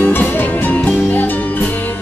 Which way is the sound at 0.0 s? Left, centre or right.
Left.